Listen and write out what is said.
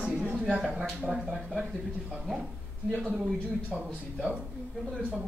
Cellules تولي هكا تراك تراك تراك تراك, des petits fragments اللي يقدروا يجوا يتفاغوسيتاو، يقدروا.